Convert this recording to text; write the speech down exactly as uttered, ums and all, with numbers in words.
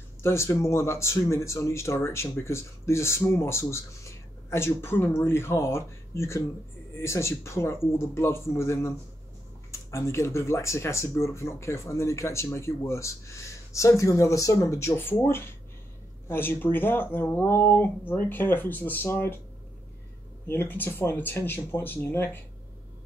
Don't spend more than about two minutes on each direction because these are small muscles. As you pull them really hard, you can essentially pull out all the blood from within them, and you get a bit of lactic acid buildup if you're not careful, and then you can actually make it worse. Same thing on the other side. Remember, jaw forward. As you breathe out, then roll very carefully to the side. You're looking to find the tension points in your neck.